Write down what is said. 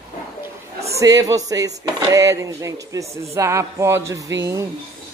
Se vocês quiserem, gente, precisar, pode vir.